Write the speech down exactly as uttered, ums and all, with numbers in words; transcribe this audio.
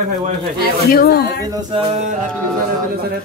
यो।